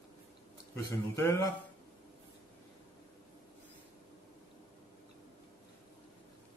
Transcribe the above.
Questo è Nutella.